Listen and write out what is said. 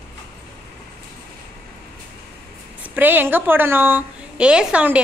Spray எங்கே போடணும்? ஏ sound.